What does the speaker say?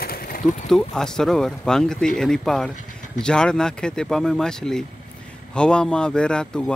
તૂટતું આ સરોવર, ભાંગતી એની પાળ, ઝાડ નાખે તે પામે માછલી, હવામાં વેરાતું.